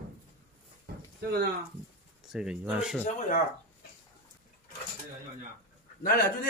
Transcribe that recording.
这个呢？这个1.4万。 1000块钱。这个要价？来俩就。